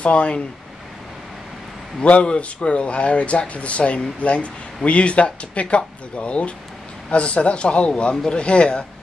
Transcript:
Fine row of squirrel hair, exactly the same length. We use that to pick up the gold. As I said, that's a whole one, but here